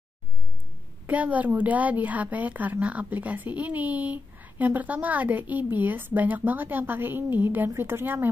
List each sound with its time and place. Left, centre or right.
1.0 s a woman's voice: centre